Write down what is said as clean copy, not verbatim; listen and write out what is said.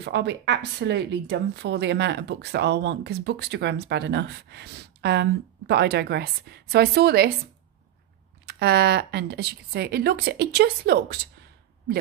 I'll be absolutely done for the amount of books that I'll want, because Bookstagram's bad enough. But I digress. So I saw this, and as you can see, it just looked a little